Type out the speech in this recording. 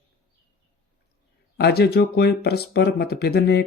આજે જો કોઈ પરસ્પર મતભેદને